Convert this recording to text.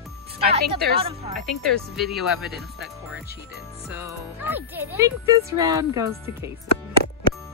I think there's video evidence that Cora cheated, so I didn't. I think this round goes to Casey.